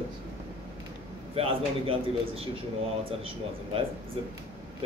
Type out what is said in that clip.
ואז לא ניגנתי לו איזה שיר שהוא נורא רצה לשמוע, זה מבאס, זה.